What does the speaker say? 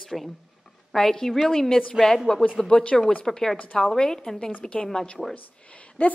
Extreme, right? He really misread what was the butcher was prepared to tolerate, and things became much worse. This